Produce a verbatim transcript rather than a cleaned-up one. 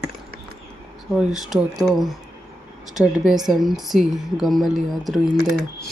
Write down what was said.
So ಇಷ್ಟೊತ್ತು stud base ಅಂಟಿಸಿ ಗಮ್ಮಲ್ಲಿ ಅದ್ರ ಹಿಂದೆ.